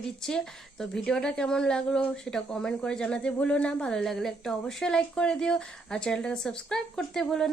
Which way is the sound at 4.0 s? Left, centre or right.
Centre.